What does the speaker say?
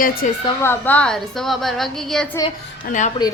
છે 12:15, 12:15 વાગી ગયા છે અને આપણી.